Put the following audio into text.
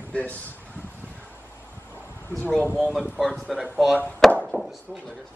This. These are all walnut parts that I bought. The stools, I guess.